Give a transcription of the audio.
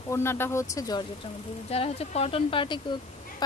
ওড়নাটা হচ্ছে জর্জেটের মধ্যে। যারা হচ্ছে কটন পার্টি।